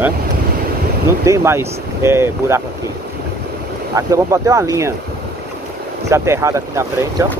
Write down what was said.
Né? Não tem mais buraco aqui. Aqui eu vou bater uma linha desaterrada aqui na frente, ó.